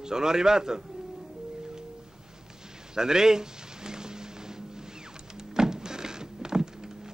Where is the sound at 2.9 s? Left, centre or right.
Centre.